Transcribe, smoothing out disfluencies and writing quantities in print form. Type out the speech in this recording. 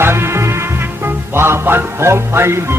ว่าบัตรของไผ